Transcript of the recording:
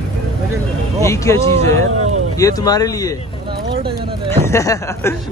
ये क्या चीज़ है यार? ये तुम्हारे लिए।